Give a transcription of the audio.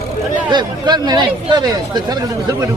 உட்காருங்க, உட்காரு.